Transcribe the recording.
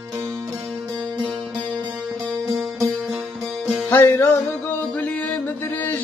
Heyran go guliyê min dirêj.